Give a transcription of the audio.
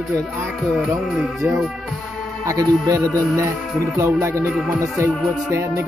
I could only do. I could do better than that. Bring the flow like a nigga wanna say, what's that, nigga?